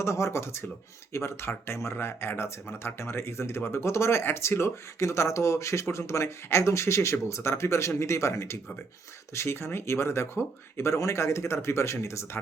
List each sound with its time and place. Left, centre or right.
0.0 s speech: left